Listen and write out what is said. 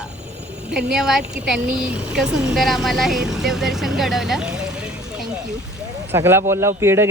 धन्यवाद की त्यांनी इतकं सुंदर आम्हाला हे देवदर्शन घडवलं. Thank you. सगळा बोलला पेड.